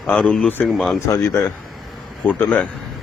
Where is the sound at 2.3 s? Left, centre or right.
Left.